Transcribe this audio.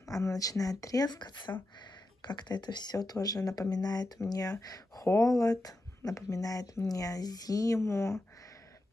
Она начинает трескаться. Как-то это все тоже напоминает мне холод, напоминает мне зиму.